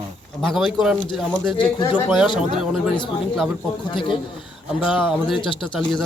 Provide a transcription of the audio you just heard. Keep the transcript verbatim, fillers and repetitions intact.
ভাগাভাগি করার যে আমাদের যে ক্ষুদ্র প্রয়াস, আমাদের অনির্বাণ স্পোর্টিং ক্লাবের পক্ষ থেকে আমরা আমাদের এই চেষ্টা চালিয়ে।